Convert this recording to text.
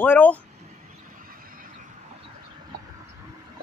Little.